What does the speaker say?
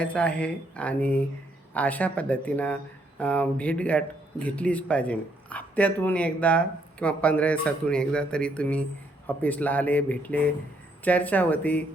आहे आणि अशा पद्धतीनं भेटगाठ घेतलीच पाहिजे. हप्त्यातून एकदा किंवा 15 दिवसातून एकदा तरी तुम्ही ऑफिसला आले, भेटले, चर्चा होती.